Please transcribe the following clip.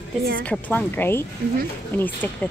This is Kerplunk, right? Mm-hmm. When you stick the